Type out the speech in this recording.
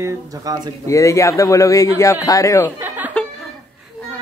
झकास एकदम। ये देखिए, आप तो बोलोगे क्योंकि आप खा रहे हो।